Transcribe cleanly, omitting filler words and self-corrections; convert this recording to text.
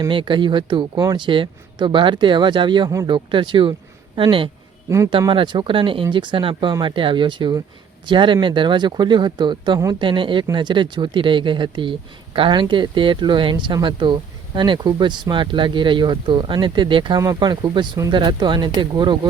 મેં કહ્યું હતું, કોણ છે? તો બહારથી અવાજ આવ્યો, હું ડૉક્ટર છું અને હું તમારા છોકરાને ઇન્જેક્શન આપવા માટે આવ્યો છું. જ્યારે મેં દરવાજો ખોલ્યો હતો તો હું તેને એક નજરે જ જોતી રહી ગઈ હતી, કારણ કે તે એટલો હેન્ડસમ હતો અને ખૂબ જ સ્માર્ટ લાગી રહ્યો હતો અને તે દેખાવમાં પણ ખૂબ જ સુંદર હતો અને તે ગોરો ગોરો.